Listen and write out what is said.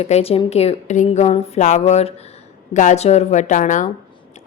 શકાય, જેમ કે રીંગણ, ફ્લાવર, ગાજર, વટાણા.